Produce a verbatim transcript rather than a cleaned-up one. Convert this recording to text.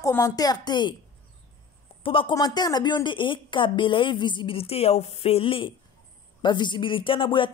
Commentaire te, mpo bacommentaire na bino nde ekabela ye visibilité ya ofele. Bavisibilité na boya.